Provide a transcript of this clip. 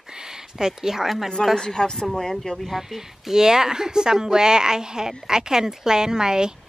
Thì chị hỏi mình có As long as you have some land, you'll be happy. Yeah, somewhere I can plant my.